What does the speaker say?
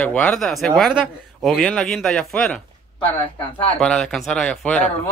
Se guarda o bien la guinda allá afuera. Para descansar. Para descansar allá afuera. Pero